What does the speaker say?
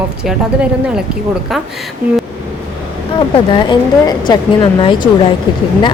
Of ചെയ്യാം കേട്ടോ. അത് വരെ ഒന്ന് ഇളക്കി കൊടുക്കാം. അപ്പോൾ അതാ എന്റെ ചട്നി നന്നായി ചൂടാക്കിയിട്ടുണ്ട്.